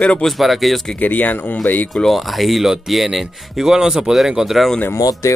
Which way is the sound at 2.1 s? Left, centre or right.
Centre.